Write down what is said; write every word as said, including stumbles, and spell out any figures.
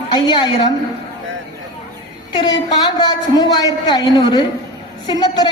ஐயாயிரம், திரு பால்ராஜ் மூவாயிரத்து ஐநூறு, சின்னத்துறை.